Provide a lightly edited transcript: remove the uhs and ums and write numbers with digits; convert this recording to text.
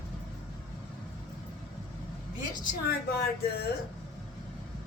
1 çay bardağı.